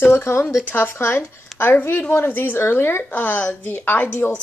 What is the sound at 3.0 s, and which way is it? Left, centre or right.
Speech, left.